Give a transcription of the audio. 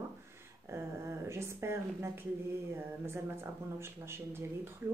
J'espère البنات اللي مازال ما تابوناوش la chaîne ديالي يدخلوا.